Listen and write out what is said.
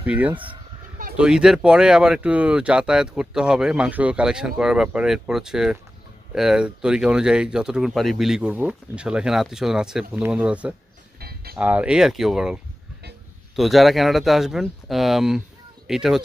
Experience. তো ঈদের পরে আবার একটু যাতায়াত করতে হবে মাংস কালেকশন করার ব্যাপারে। এরপর হচ্ছে তরিকা অনুযায়ী যতটুকু পারি বিলি করবো ইনশাল্লাহ। এখানে আত্মীয় স্বজন আছে, বন্ধুবান্ধব আছে, আর এই আর কি ওভারঅল। তো যারা কানাডাতে আসবেন, এইটা হচ্ছে।